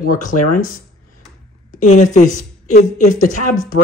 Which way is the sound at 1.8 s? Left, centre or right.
Left.